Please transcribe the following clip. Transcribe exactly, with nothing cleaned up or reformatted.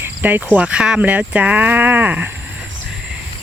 ได้ขัวข้ามแล้วจ้า